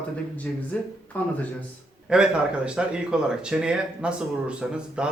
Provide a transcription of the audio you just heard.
Edebileceğimizi anlatacağız. Evet arkadaşlar, ilk olarak çeneye nasıl vurursanız daha